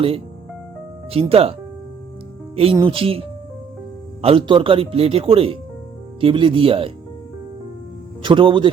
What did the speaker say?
চিন্তা, এই লুচি আলুর তরকারি প্লেটে করে টেবিলে দিয়ে আয়। ছোটবাবু।